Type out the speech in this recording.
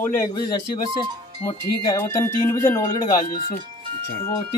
बोले 1 बजे जैसी बस है, वो ठीक है, वो तने 3 बजे नोलगढ़ घाल देसूं। अच्छा। वो।